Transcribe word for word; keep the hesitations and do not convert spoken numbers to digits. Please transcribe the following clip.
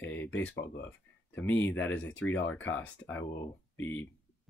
a baseball glove. To me, that is a three dollar cost. I will be